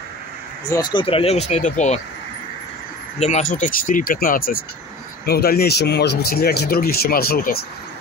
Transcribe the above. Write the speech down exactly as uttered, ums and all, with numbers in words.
Заводское троллейбусное депо для маршрутов четыре пятнадцать. Но в дальнейшем, может быть, и для каких-то других еще маршрутов.